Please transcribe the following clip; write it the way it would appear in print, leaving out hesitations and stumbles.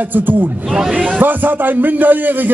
Zu tun? Was hat ein Minderjähriger